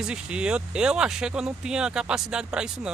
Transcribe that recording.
Desistir. Eu achei que eu não tinha capacidade para isso não.